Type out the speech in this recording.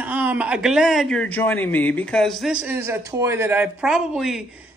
I'm glad you're joining me because this is a toy that I've probably